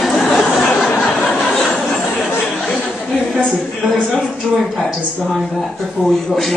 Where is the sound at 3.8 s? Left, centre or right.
Left.